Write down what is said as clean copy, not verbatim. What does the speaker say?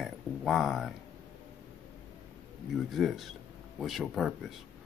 Why you exist. What's your purpose?